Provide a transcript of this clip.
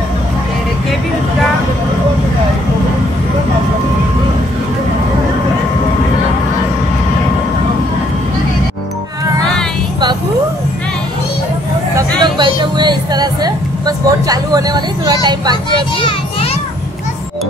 ये केबिन का। बाबू, सभी लोग बैठे हुए हैं इस तरह से। बस बोट चालू होने वाली है, थोड़ा टाइम बाकी है अभी।